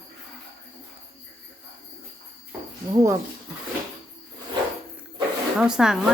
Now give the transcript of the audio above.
บ่ฮู้ว่าเขาสั่งมา